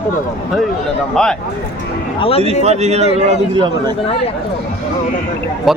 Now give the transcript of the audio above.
হয় 30-35 হাজার জোড়া বিক্রি হবে না। কত?